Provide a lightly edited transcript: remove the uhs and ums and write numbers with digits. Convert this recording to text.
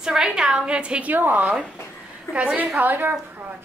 So right now I'm going to take you along. Guys, we should probably do our project.